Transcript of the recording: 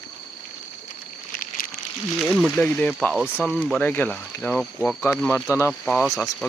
Main म्हटल्यार कितें, पावसान बरें केलां, कित्याक वखद मारतना पावस आसपाक.